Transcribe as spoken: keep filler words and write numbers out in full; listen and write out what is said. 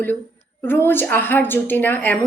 রোজ আহার জোটে না এমন।